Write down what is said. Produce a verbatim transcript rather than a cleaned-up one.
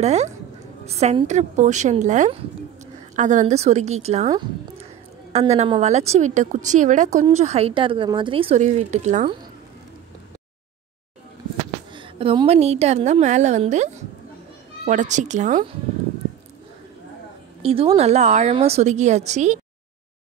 Centre போர்ஷனில் அதை வந்து சொருகிக்கலாம். அந்த நம்ம வளைச்சி விட்ட குச்சியை விட கொஞ்சம் ஹைட்டாக இருக்கிற மாதிரி சொருகி விட்டுக்கலாம். ரொம்ப நீட்டாக இருந்தால் மேலே வந்து உடச்சிக்கலாம். இதுவும் நல்லா ஆழமாக சொருகியாச்சு.